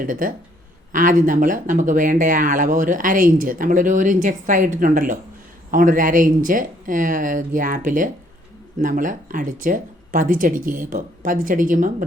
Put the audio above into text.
എടുത്ത് ആദ്യം നമ്മൾ നമുക്ക് വേണ്ട ആ അളവ് ഒരു അര ഇഞ്ച്, നമ്മളൊരു ഇഞ്ച് എക്സ്ട്രാ ഇട്ടിട്ടുണ്ടല്ലോ, അതുകൊണ്ടൊരു അര ഇഞ്ച് ഗ്യാപ്പിൽ നമ്മൾ അടിച്ച് പതിച്ചടിക്കുക. ഇപ്പം പതിച്ചടിക്കുമ്പം.